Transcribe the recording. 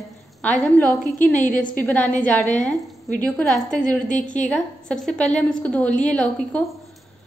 आज हम लौकी की नई रेसिपी बनाने जा रहे हैं। वीडियो को लास्ट तक ज़रूर देखिएगा। सबसे पहले हम उसको धो लिए लौकी को।